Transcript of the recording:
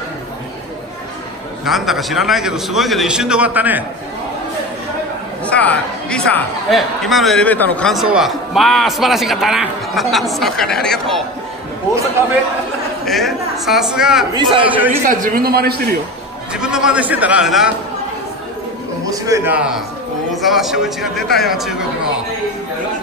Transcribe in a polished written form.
なんだか知らないけど、すごいけど一瞬で終わったね。さあ、李さん、今のエレベーターの感想は？まあ素晴らしかったな。そうかね、ありがとう。大阪弁。さすが。リさん自分の真似してるよ。自分の真似してたな、あれな。面白いな。大沢翔一が出たよ、中国の。